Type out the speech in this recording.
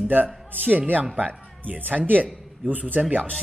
的限量版野餐垫。游淑贞表示。